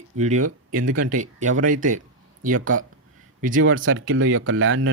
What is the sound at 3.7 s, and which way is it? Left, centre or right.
Speech, right.